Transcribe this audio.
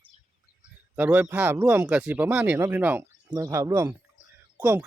ก็โดยภาพรวมก็สิประมาณนี้เนาะพี่น้องโดยภาพรวม ความ